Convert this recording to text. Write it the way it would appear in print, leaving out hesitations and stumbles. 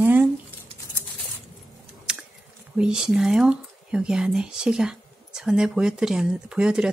보이시나요? 여기 안에 씨가 전에 보여드렸.